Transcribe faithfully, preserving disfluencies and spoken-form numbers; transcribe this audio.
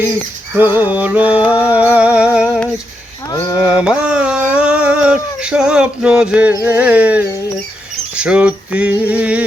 হলো আজ, আমার স্বপ্ন যে সত্যি।